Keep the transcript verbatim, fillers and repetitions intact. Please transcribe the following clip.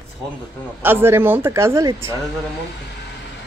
С Хондата направо. А за ремонта каза ли ти? Да, за ремонта.